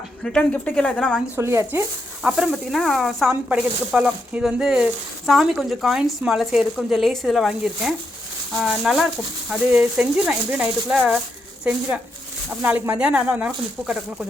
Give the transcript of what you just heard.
Return கிஃப்ட்டுக்கெல்லாம் இதெல்லாம் வாங்கி சொல்லியாச்சு. அப்புறம் பார்த்திங்கன்னா சாமி படைக்கிறதுக்கு பழம், இது வந்து சாமி கொஞ்சம் காயின்ஸ் மாலை செய்யறதுக்கு கொஞ்சம் லேஸ் இதெல்லாம் வாங்கியிருக்கேன். நல்லாயிருக்கும். அது செஞ்சிடுவேன், எப்படியும் நைட்டுக்குள்ளே செஞ்சிடுவேன். அப்புறம் நாளைக்கு மத்தியானம் நேரம் வந்தாங்கன்னா கொஞ்சம் பூ கட்டக்குள்ள கொஞ்சம்.